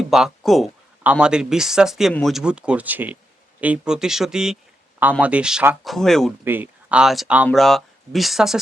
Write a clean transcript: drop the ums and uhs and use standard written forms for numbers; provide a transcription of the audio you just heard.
বাক্য আমাদের বিশ্বাসকে মজবুত করছে। এই প্রতিশ্রুতি আমাদের সাক্ষ্য হয়ে উঠবে। আজ আমরা বিশ্বাসের।